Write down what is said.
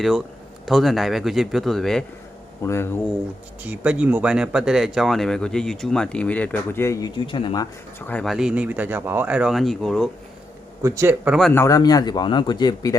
တို့ထုံးစံတိုင်းပဲကိုကြီးပြောသူပဲဟိုဒီPUBG Mobile နဲ့ပတ်သက်တဲ့အကြောင်းအနေပဲကိုကြီး YouTube မှာတင်ပေးတဲ့အတွက်ကိုကြီး YouTube channel မှာ subscribe ပါလေးနှိပ်ပြီးသားကြပါဦး။အဲ့တော့ငါညီကိုတို့ကိုကျပထမနောက်တမရစီပါအောင်နော်ကိုကျပေး။